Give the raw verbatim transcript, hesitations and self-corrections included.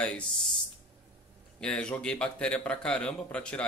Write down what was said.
É, joguei bactéria pra caramba pra tirar.